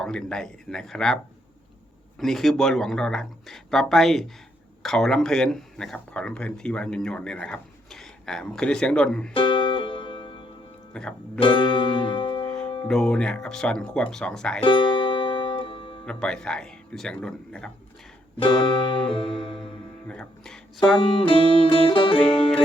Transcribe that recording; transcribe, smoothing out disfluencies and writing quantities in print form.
ของเล่นได้นะครับ นี่คือบัวหลวงรอรัก ต่อไป เขาลำเพลินนะครับ เขาลำเพลินที่ว่าโยนๆเนี่ยนะครับ มันคือเสียงดน นะครับดน โดเนี่ยกับซอนควบสองสาย แล้วปล่อยสายเป็นเสียงดนนะครับ ดน นะครับซอนมีมีซอนเรเร